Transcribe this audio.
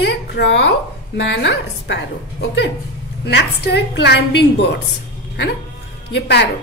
है crow, myna, sparrow. Okay, next है climbing birds, है ना, ये पैरोट।